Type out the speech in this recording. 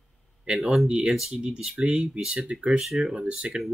And on the LCD display, we set the cursor on the second